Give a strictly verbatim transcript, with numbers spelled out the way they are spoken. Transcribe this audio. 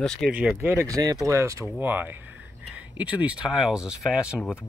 This gives you a good example as to why. Each of these tiles is fastened with